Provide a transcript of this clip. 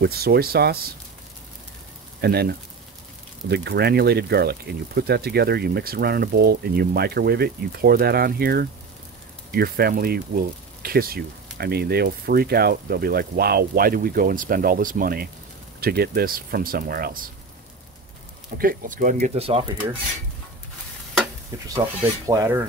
With soy sauce and then the granulated garlic, and you put that together, you mix it around in a bowl, and you microwave it. You pour that on here, your family will kiss you. I mean, they'll freak out. They'll be like, wow, why did we go and spend all this money to get this from somewhere else? Okay, let's go ahead and get this off of here. Get yourself a big platter.